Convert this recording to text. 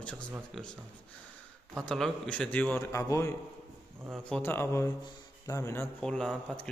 Xizmat ko'rsatamiz. Потолок, o'sha devor обой, фото обой, laminat pollarni под.